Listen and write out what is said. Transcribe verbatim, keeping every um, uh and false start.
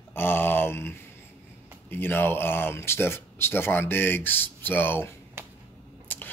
Um, you know, um, Steph, Stefon Diggs. So.